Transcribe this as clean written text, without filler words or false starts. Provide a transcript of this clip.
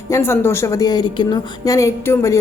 ഞാൻ സന്തോഷവതിയായിരിക്കുന്നു. ഞാൻ ഏറ്റവും വലിയ.